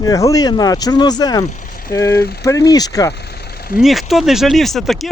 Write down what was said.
Глина, чорнозем, переміжка. Ніхто не жалівся таким.